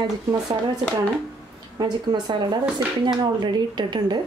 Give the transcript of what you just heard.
Magic masala വെച്ചിട്ടാണ്. Magic മസാലയുടെ recipe ഞാൻ ഓൾറെഡി ഇട്ടിട്ടുണ്ട്.